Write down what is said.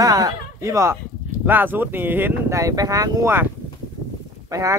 ອີບໍ່ ລ່າສຸດນີ້ເຫັນໄດ້ໄປຫາງົວ ໄປຫາ